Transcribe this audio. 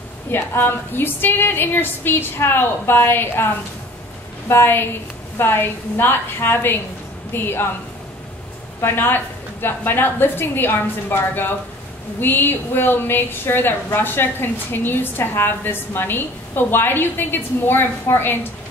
Yeah, you stated in your speech how by not having the by not lifting the arms embargo, we will make sure that Russia continues to have this money. But why do you think it's more important?